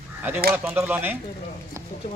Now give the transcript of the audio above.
అది కూడా తొందరలోనే.